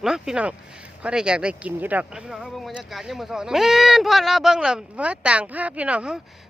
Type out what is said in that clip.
เนาะพี่น้องพอได้อยากได้กินอยู่ดอก พี่น้องครับเบิ่งบรรยากาศยามมื้อเช้าเนาะ แม่นพอเราเบิ่งแล้วพาต่างพาพี่น้องเฮา